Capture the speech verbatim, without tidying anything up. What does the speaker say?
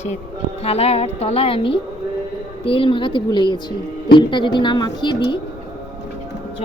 থালার তলায় আমি তেল মাখাতে ভুলে গেছি। তেলটা যদি না মাখিয়ে দিই।